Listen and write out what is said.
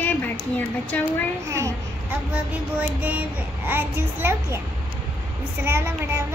बाकी यहाँ बचा हुआ है। अब अभी बहुत देर जूस लो क्या दूसरा वाला बड़ा।